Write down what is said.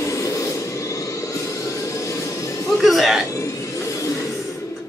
Look at that.